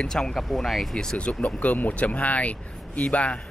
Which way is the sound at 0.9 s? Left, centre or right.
Centre.